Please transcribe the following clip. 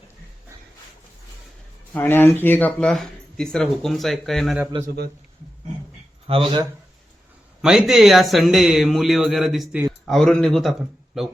आणि आणखी एक आपला तिसरा हुकुमचा एक्का येणार आहे आपल्यासोबत. हा बघा, माहिती आहे आज संडे, मुली वगैरे दिसते. आवरून निघूत आपण लवकर.